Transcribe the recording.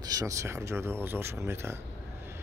Шон сеҳр, ҷоду озоршон метаҳад.